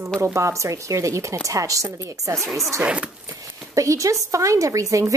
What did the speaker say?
Little bobs right here that you can attach some of the accessories to. But you just find everything.